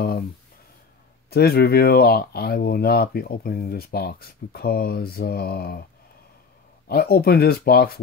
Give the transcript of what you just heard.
Today's review, I will not be opening this box because I opened this box